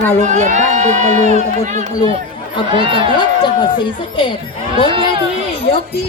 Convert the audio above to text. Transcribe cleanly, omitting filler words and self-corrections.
โรงเรียนบ้านบึงมะลูตำบลบึงมะลูอำเภอกันทรลักษ์จังหวัดศรีสะเกษบนเวทียกที่